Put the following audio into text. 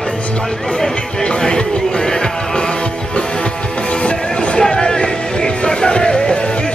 Euskaldun egiten gaituena. Zer Euskal Herri.